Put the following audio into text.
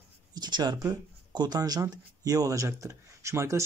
2 çarpı kotanjant y olacaktır. Şimdi arkadaşlar.